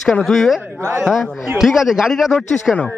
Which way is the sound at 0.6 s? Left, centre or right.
Right.